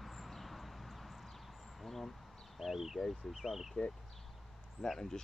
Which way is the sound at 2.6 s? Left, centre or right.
Centre.